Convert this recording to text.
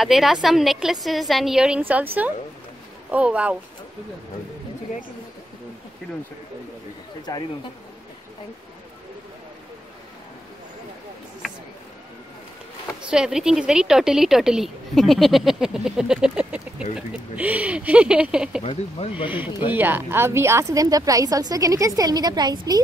There are some necklaces and earrings also. Oh wow. So everything is very turtley turtley. Yeah, we asked them the price also. Can you just tell me the price, please?